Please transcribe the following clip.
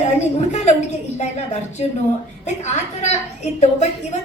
ನೀನು ಹುಡುಗ ಅಲ್ಲ ಹುಡುಗಿ? ಇಲ್ಲ ಇಲ್ಲ, ಅದು ಅರ್ಜುನ್. ಲೈಕ್ ಆ ಥರ ಇತ್ತು. ಬಟ್ ಇವತ್ತು.